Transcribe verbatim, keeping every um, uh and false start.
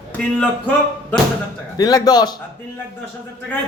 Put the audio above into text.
তিন লক্ষ দশ হাজার টাকা। তিন লাখ দশ। আর তিন লাখ দশ হাজার টাকায়।